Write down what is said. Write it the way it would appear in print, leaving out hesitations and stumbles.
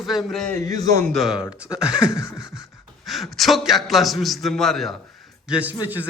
Emre 114. Çok yaklaşmıştım var ya. Geçmek üzere.